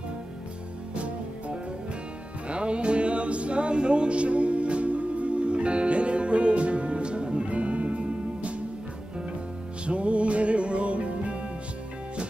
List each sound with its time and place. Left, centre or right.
2.4 s music: right
9.8 s music: right